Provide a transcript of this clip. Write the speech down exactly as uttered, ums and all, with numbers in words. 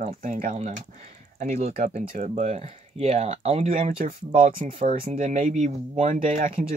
Don't think, I don't know. I need to look up into it, but yeah, I wanna do amateur boxing first, and then maybe one day I can just